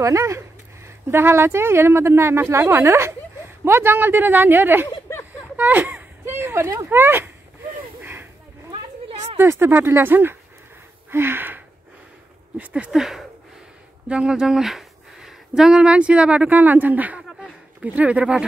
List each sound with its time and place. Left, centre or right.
0.0 s speech: right
5.6 s a sound: right
6.9 s speech: right
8.0 s a sound: right
9.4 s speech: right
11.1 s gasp: right
12.5 s speech: centre